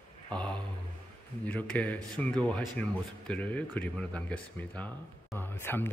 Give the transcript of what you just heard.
이렇게 순교하시는 모습들을 그림으로 남겼습니다.